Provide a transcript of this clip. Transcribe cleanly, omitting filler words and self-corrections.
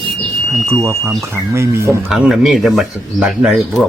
ท่านกลัวความขลังไม่มี ความขลังน่ะมีแต่บัดในพวก